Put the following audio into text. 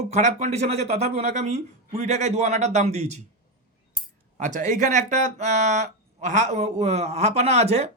খুব খারাপ কন্ডিশন আছে, তথাপি ওনাকে আমি 20 টাকায় 2 আনাটার দাম দিয়েছি। আচ্ছা, এইখানে একটা হাপানা আছে।